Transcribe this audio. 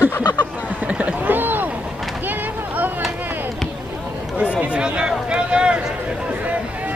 Get it from over my head.